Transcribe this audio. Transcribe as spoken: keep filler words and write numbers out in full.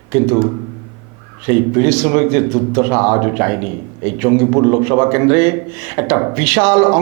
কিন্তু সেই বিড়ি শ্রমিকদের দুর্দশা আজও যায়নি। এই জঙ্গিপুর লোকসভা কেন্দ্রে একটা বিশাল।